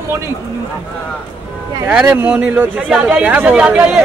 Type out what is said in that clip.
क्या रे मोनी लो दिशा लो, क्या बोल रहे हो?